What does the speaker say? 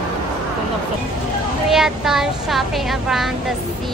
We are done shopping around the